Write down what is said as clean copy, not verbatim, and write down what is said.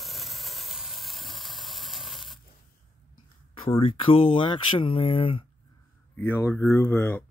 Pretty cool action, man. Yellow Groove out.